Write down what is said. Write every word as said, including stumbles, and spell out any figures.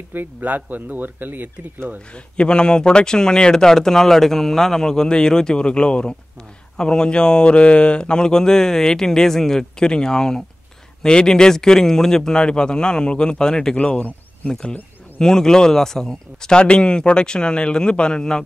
Light weight black வந்து ஒரு கல் எத்தனை கிலோ வருது? இப்போ நம்ம ப்ரொடக்ஷன் பண்ணி எடுத்து அடுத்த நாள் எடுக்கணும்னா நம்மளுக்கு வந்து இருபத்தி ஒரு கிலோ வரும். அப்புறம் கொஞ்சம் ஒரு நம்மளுக்கு வந்து எயிட்டீன் டேஸ் இங்கே க்யூரிங் ஆகணும். இந்த eighteen days curing முடிஞ்ச பின்னாடி பார்த்தோம்னா நம்மளுக்கு வந்து பதினெட்டு கிலோ வரும். இந்த கல் மூணு கிலோ ஒரு லாஸ் ஆகும். ஸ்டார்டிங் ப்ரொடக்ஷன் அன்னையிலேருந்து பதினெட்டு நாள்.